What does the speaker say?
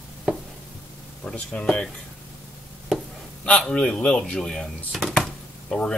We're just going to make not really little juliennes, but we're going